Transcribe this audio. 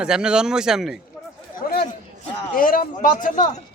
যেমনি জন্ম হয়েছে এমনি। শোনেন, এরম বাচ্চা না।